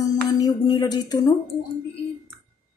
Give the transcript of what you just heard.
Ng mga niyog nila dito, no? Oo, ang liit.